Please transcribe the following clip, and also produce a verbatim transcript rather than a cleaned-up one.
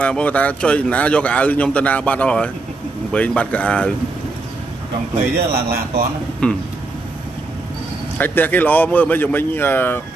បងថាចុយណាយកកៅអៅខ្ញុំទៅណាបាត់អស់ហើយវិញបាត់កៅអៅ ចង់ភ័យទេឡើងឡានតន់ ហើយផ្ទះគេល្អមើលមិនយ៉ាងមិញ។